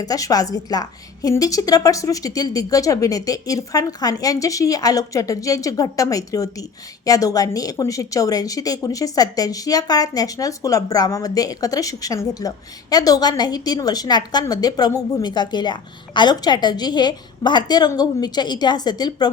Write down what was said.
श्वास घेतला. हिंदी चित्रपटसृष्टीतील दिग्गज अभिनेते इरफान खान यांच्याशीही आलोक चटर्जी यांची घट्ट मैत्री होती. या दोघांनी 1984 ते 1987 या काळात national school of ड्रामामध्ये एकत्र शिक्षण घेतलं. या दोघांनाही 3 वर्षे नाटकांमध्ये प्रमुख भूमिका केल्या. आलोक चॅटर्जी हे भारतीय रंगभूमीच्या इतिहासातील.